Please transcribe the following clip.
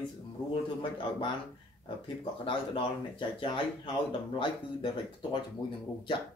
សម្រួលធ្វើម៉េចឲ្យបានភាពកក់ក្ដៅទៅដល់អ្នកចែកចាយ ហើយតម្លៃគឺ direct ផ្ទាល់ជាមួយនឹងរោងចក្រ។